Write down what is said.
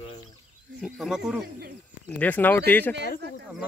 Amakuru. This now teach.